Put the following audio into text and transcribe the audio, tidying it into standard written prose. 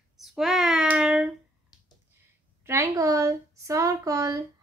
Square, triangle, circle,